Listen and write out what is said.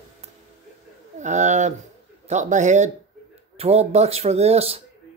Top of my head, 12 bucks for this.